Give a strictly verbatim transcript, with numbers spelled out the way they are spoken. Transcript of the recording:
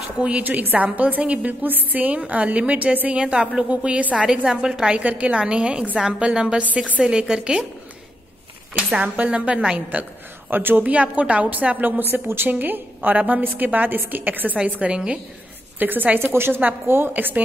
आपको ये जो एग्जाम्पल्स हैं ये बिल्कुल सेम लिमिट जैसे ही हैं, तो आप लोगों को ये सारे एग्जाम्पल ट्राई करके लाने हैं, example number six से लेकर के example number nine तक। और जो भी आपको डाउट्स हैं आप लोग मुझसे पूछेंगे। और अब हम इसके बाद इसकी एक्सरसाइज करेंगे। तो एक्सरसाइज से क्वेश्चंस मैं आपको एक्सप्लेन।